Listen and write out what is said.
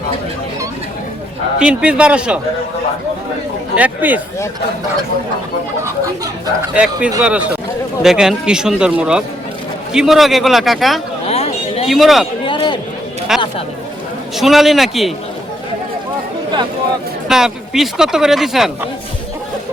3 piece 1200, এক piece, এক piece 1200। দেখেন কি সুন্দর মোরগ। কি মোরগ এগুলা কাকা? কি মোরগ? হ্যাঁ? সোনালি নাকি? না, পিস কত করে দিছেন?